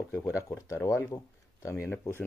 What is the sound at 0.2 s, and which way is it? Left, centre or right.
Speech, left.